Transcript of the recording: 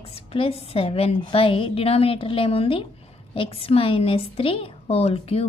X plus 7 by డినామినేటర్లో ఏముంది? X minus 3 whole cube.